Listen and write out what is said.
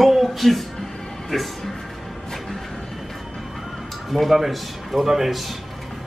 ノー傷です。 No damage, no damage。